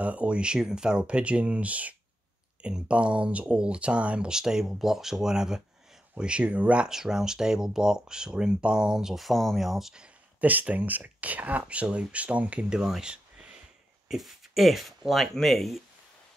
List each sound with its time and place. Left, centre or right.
0.0 s speech: right
6.9 s speech: centre
10.4 s speech: right; by 12.9 s centre
13.0 s a sound: centre
14.0 s speech: centre